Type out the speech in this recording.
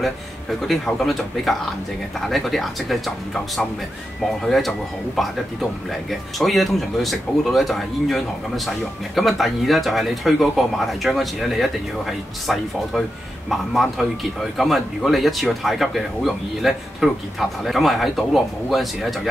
咧，佢嗰啲口感咧就比較硬淨嘅，但係咧嗰啲顏色咧就唔夠深嘅，望去咧就會好白，一啲都唔靚嘅。所以咧，通常佢食譜嗰度咧就係鴛鴦糖咁樣使用嘅。咁啊，第二咧就係你推嗰個馬蹄漿嗰時咧，你一定要係細火推，慢慢推結佢。咁啊，如果你一次過太急嘅，好容易咧推到結塔塔咧，咁啊喺倒落模嗰陣時咧就一